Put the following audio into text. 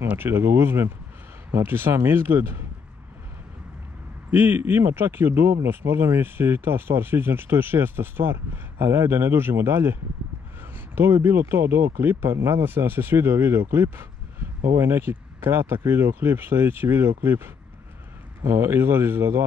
Znači da ga uzmem, znači sam izgled. I ima čak i udobnost, možda mi se i ta stvar sviđa, znači to je šesta stvar, ali ajde da ne dužimo dalje. To bi bilo to od ovog klipa, nadam se da vam se svideo videoklip. Ovo je neki kratak videoklip, sledeći videoklip izlazi za 2.